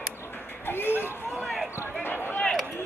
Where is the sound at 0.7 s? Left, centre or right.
Left.